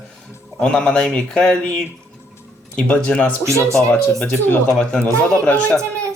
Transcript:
Ona ma na imię Kelly i będzie nas Usiądź na pilotować, będzie miejscu. pilotować ten los. No dobra, już ja. Jedziemy.